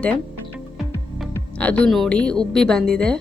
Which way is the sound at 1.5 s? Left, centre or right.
Centre.